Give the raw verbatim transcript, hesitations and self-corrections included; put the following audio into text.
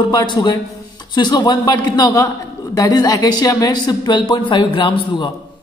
Parts हो गए। सो इसका वन पार्ट कितना होगा, that is acacia में सिर्फ twelve point five grams लूंगा।